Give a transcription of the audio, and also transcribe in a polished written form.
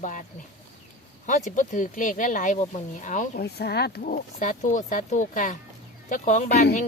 บาทนี่ เฮาสิบ่ถืกเลขหลายๆ บ่มื้อนี้ เอา โอ้ย สาธุ สาธุ สาธุค่ะ เจ้าของบ้านแห่ง